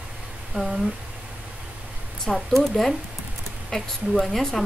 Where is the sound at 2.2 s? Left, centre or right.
Centre.